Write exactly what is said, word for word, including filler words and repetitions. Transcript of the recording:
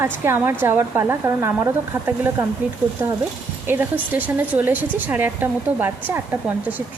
আজকে আমার যাওয়ার পালা, কারণ আমারও তো খাতাগুলো কমপ্লিট করতে হবে। এই দেখো স্টেশনে চলে এসেছি, সাড়ে আটটা মতো বাজছে, আটটা পঞ্চাশে।